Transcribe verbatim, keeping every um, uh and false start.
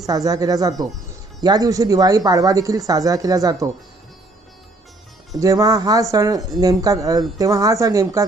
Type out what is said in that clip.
साजरा केला जातो. या दिवशी दिवाळी पाडवा देखील साजरा केला जातो. जेव्हा हा सण नेमका तेव्हा हा सण नेमका.